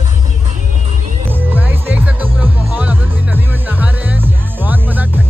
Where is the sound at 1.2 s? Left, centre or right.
Centre.